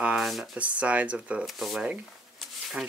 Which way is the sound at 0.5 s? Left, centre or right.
Centre.